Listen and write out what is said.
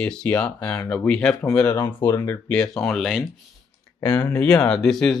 Asia, and we have somewhere around 400 players online. And yeah, this is